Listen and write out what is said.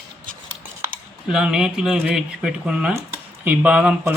ఇలా నేతిలో వేయించి పెట్టుకున్న ఈ బాదం పలు.